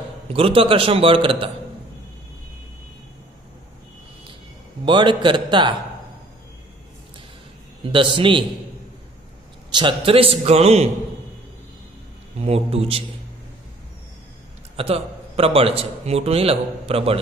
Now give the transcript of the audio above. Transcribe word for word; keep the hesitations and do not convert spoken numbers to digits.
ગુરુત્વાકર્ષણ બળ કરતા બળ કરતા દસની છત્રીસ ગણું મોટું છે અથવા પ્રબળ છે. મોટું નહીં લખો, પ્રબળ.